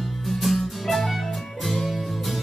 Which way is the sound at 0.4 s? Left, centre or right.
Centre.